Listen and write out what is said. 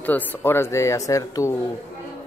Horas de hacer tu.